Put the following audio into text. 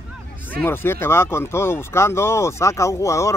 Número 7 va con todo buscando, saca a un jugador.